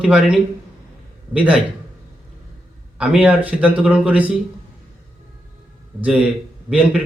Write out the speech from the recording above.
পারিনি বিধায় আমি আর সিদ্ধান্ত গ্রহণ করেছি যে বিএনপির।